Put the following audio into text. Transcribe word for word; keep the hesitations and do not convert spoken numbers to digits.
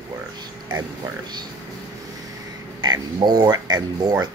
Worse and worse. And more and more.